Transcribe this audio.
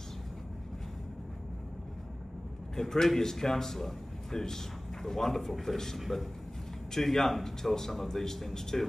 Her previous counsellor, who's a wonderful person, but too young to tell some of these things to,